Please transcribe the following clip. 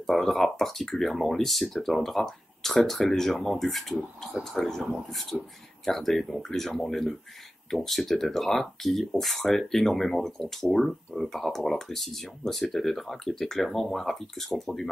Pas un drap particulièrement lisse, c'était un drap très très légèrement duveteux, très très légèrement duveteux, cardé, donc légèrement laineux. Donc c'était des draps qui offraient énormément de contrôle par rapport à la précision, mais c'était des draps qui étaient clairement moins rapides que ce qu'on produit.